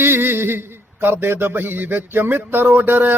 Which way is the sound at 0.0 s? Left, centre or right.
Right.